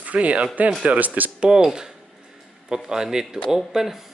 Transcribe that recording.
Free, and then there is this bolt what I need to open.